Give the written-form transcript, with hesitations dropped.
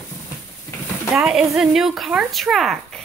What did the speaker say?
That is a new car track.